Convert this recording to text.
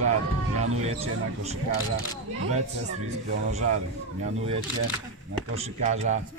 Mianuję Cię na koszykarza BC Swiss Prono Żary. Mianuję Cię na koszykarza.